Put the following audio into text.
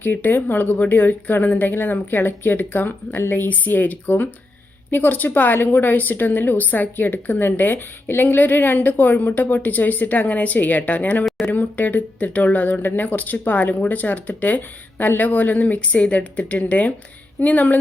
മുളക് പൊടി ഒഴിക്കുകയാണെന്നുണ്ടെങ്കിൽ നമുക്ക് ഇളക്കിയെടുക്കാം, നല്ല ഈസി ആയിരിക്കും. ഇനി കുറച്ച് പാലും കൂടെ ഒഴിച്ചിട്ടൊന്ന് ലൂസാക്കി എടുക്കുന്നുണ്ട്. ഇല്ലെങ്കിൽ ഒരു 2 കോഴിമുട്ട പൊട്ടിച്ചൊഴിച്ചിട്ട് അങ്ങനെ ചെയ്യാം കേട്ടോ. ഞാനിവിടെ ഒരു മുട്ട എടുത്തിട്ടുള്ളൂ, അതുകൊണ്ട് തന്നെ കുറച്ച് പാലും കൂടെ ചേർത്തിട്ട് നല്ലപോലെ ഒന്ന് മിക്സ് ചെയ്തെടുത്തിട്ടുണ്ട്. ഇനി നമ്മൾ